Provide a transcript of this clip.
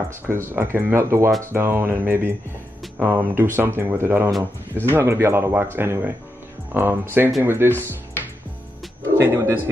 Because I can melt the wax down and maybe do something with it. I don't know. This is not going to be a lot of wax anyway. Same thing with this. Same thing with this.